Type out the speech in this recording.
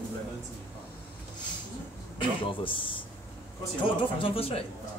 Draw first. Draw from some first, right?